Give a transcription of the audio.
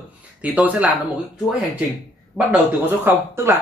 Thì tôi sẽ làm được một cái chuỗi hành trình bắt đầu từ con số 0, tức là.